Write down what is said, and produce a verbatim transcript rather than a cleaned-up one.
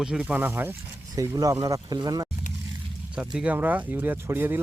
কচুরি পানা হয়, সেইগুলো আপনারা ফেলবেন না। চারদিকে আমরা ইউরিয়া ছড়িয়ে দিলাম।